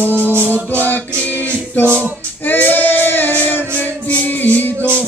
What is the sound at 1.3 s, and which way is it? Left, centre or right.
Music, right.